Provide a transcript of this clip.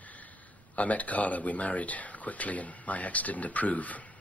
I met Carla, we married quickly, and my ex didn't approve.